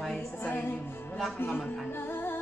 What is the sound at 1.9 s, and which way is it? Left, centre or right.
Music, left.